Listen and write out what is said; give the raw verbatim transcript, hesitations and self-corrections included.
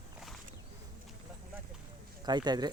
ಕಾಯ್ತಾ ಇದ್ರೆ.